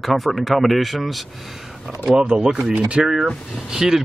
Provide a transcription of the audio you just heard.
Comfort and accommodations. Love the look of the interior. Heated